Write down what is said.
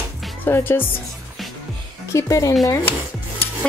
So just keep it in there.